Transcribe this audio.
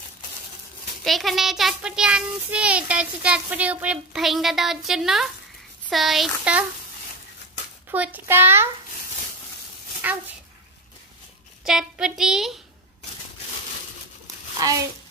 তো এখানে চটপটি আনছে, এটা হচ্ছে চটপটির উপরে ভেঙ্গা দেওয়ার জন্য। সো এই তো ফুচকা, চটপটি আর।